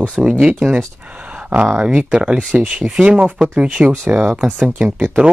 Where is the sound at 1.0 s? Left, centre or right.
Right.